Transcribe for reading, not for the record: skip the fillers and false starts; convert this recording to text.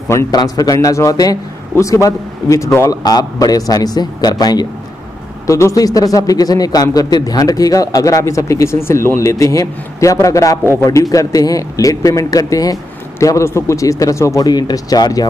Fund transfer करना चाहते हैं, उसके बाद विथड्रॉल आप बड़े आसानी से कर पाएंगे। तो दोस्तों इस तरह से एप्लीकेशन ये काम करते हैं। ध्यान रखिएगा, अगर आप इस एप्लीकेशन से लोन लेते हैं तो यहाँ पर अगर आप ओवरड्यू करते हैं, लेट पेमेंट करते हैं, तो यहाँ पर दोस्तों कुछ इस तरह से overdue interest charge यहाँ।